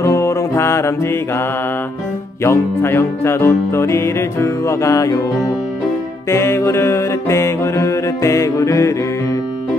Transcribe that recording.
호로롱 다람쥐가 영차 영차 도토리를 주워가요. 떼구르르 떼구르르 떼구르르.